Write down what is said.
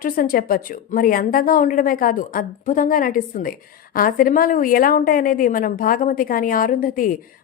అని చెప్పొచ్చు. మరి అందంగా ఉండడమే కాదు, అద్భుతంగా నటిస్తుంది. ఆ సినిమాలు ఎలా ఉంటాయనేది మనం భాగమతి కానీ, అరుంధతి.